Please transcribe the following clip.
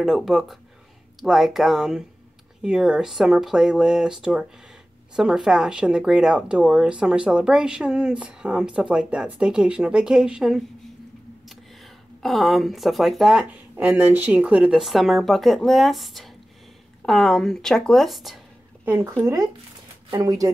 Notebook, like your summer playlist or summer fashion, the great outdoors, summer celebrations, stuff like that, staycation or vacation, stuff like that. And then she included the summer bucket list checklist included, and we did.